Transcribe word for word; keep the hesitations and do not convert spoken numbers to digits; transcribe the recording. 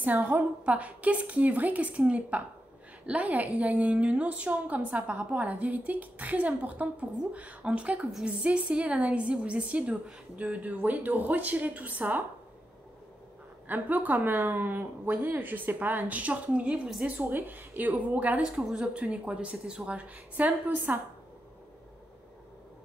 C'est un rôle ou pas? Qu'est-ce qui est vrai, qu'est-ce qui ne l'est pas? Là, il y a, y a une notion comme ça par rapport à la vérité qui est très importante pour vous. En tout cas, que vous essayez d'analyser, vous essayez de, de, de, voyez, de retirer tout ça. Un peu comme un, vous voyez, je sais pas, un t-shirt mouillé, vous essorez et vous regardez ce que vous obtenez quoi de cet essorage. C'est un peu ça.